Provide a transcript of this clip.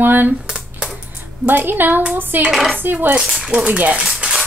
One. But you know, we'll see. We'll see what we get.